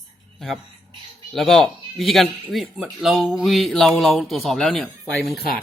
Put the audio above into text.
นะครับ แล้วก็วิธีการเราตรวจสอบแล้วเนี่ยไฟมันขาด